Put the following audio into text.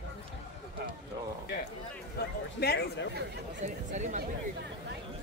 Yeah.